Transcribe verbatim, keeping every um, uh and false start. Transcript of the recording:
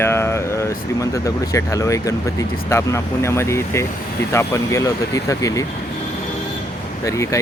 श्रीमंत दगडूशेठ हलवाई गणपतीची स्थापना पुण्यामध्ये इथे, तिथं आपण गेलो होतो, तिथं केली. तर ही काही.